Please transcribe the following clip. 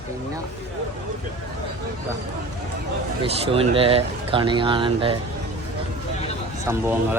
പിന്നെ വിഷുവിന്റെ കണി കാണേണ്ട സംഭവങ്ങൾ.